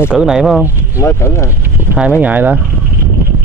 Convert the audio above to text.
Cử này phải không? Mới cử hả? Hai mấy ngày đó.